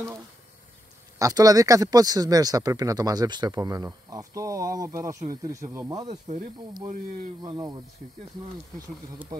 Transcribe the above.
Αυτό δηλαδή κάθε πόσες μέρες θα πρέπει να το μαζέψεις το επόμενο; Αυτό άμα περάσουν 3 εβδομάδες περίπου, μπορεί ανάλογα τις κερκές να πεις ότι θα το πάρεις.